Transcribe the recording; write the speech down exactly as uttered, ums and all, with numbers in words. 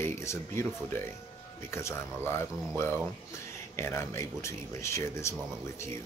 Is a beautiful day because I'm alive and well, and I'm able to even share this moment with you.